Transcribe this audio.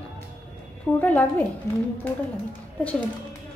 পুরোটা লাগবে? পুরোটা লাগবে, তা ছেড়ে।